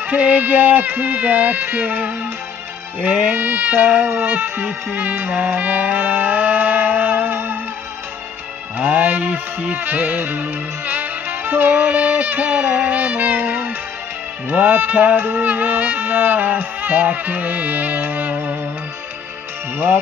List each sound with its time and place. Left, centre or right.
0.0 s music: right
8.7 s music: right